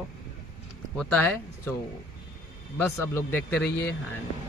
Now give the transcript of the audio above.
होता है। सो बस आप लोग देखते रहिए। एंड।